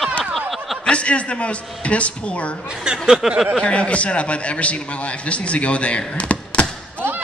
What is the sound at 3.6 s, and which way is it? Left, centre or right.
Speech, left.